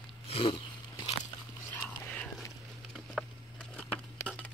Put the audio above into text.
So.